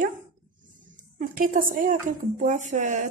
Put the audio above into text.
نقيطه صغيرة كنكبوها في.